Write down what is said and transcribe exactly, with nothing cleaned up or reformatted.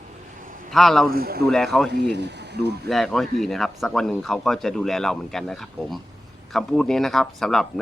ถ้าเราดูแลเขาให้ดีดูแลเขาให้ดีนะครับ สักวันหนึ่งเขาก็จะดูแลเราเหมือนกันนะครับผมคำพูดนี้นะครับสำหรับ